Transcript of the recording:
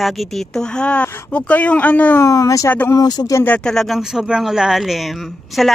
Lagi dito ha. Huwag kayong ano, masyadong umusog dyan dahil talagang sobrang lalim. Sa